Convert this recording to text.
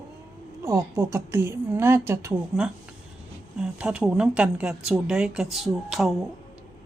ออกปกติน่าจะถูกนะ ถ้าถูกน้ำกันกับสูตรใดกับสูตรเขา